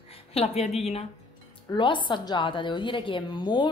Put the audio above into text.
La piadina. L'ho assaggiata, devo dire che è molto